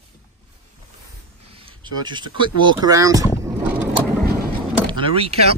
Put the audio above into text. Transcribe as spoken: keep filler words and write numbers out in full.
So just a quick walk around and a recap.